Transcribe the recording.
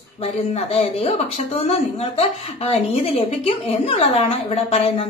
വരുന്നത്. ദൈവപക്ഷത്തു നിന്ന് നിങ്ങൾക്ക് നീതി ലഭിക്കും എന്നുള്ളതാണ് ഇവിടെ പറയുന്നത്.